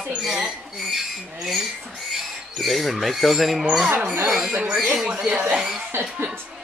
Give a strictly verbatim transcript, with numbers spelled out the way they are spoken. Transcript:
Seen that. Thanks. Do they even make those anymore? I don't know. I was like, where can we get that?